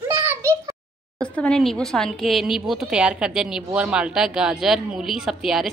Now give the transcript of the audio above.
दोस्तों मैंने नींबू सान के नींबू तो तैयार कर दिया, नींबू और माल्टा, गाजर, मूली सब तैयार है।